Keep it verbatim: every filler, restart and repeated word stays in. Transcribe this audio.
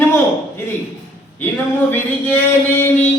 ఇనుము, ఇది ఇనుము విరిగేనేని.